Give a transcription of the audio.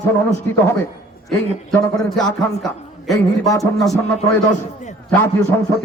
অনুষ্ঠিত হবে। এই জনগণের যে আকাঙ্ক্ষা, এই নির্বাচন আসন্ন ত্রয়োদশ জাতীয় সংসদ।